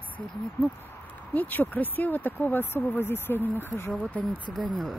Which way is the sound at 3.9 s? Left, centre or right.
Centre.